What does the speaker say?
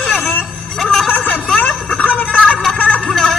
دي المسلسل دي بتكون انت قاعد مكانك هنا.